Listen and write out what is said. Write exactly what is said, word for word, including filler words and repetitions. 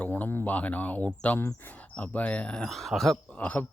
வரணும், வாகன ஓட்டம். அப்போ அக அக.